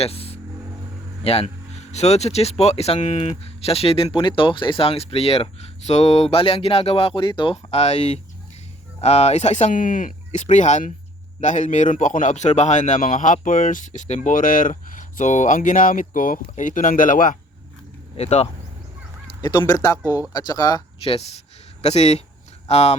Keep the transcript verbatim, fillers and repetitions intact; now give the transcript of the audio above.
Chess. Yan. So sa cheese po, isang sachet din po nito sa isang sprayer. So bali ang ginagawa ko dito ay uh, isa-isang sprayhan dahil meron po ako naobserbahan na mga hoppers, stem borer. So ang ginamit ko ay ito ng dalawa. Ito. Itong Virtako at saka chess. Kasi um,